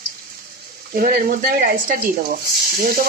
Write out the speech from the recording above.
এবার এর মধ্যে আমি রাইসটা দিয়ে দেবো। যেহেতু।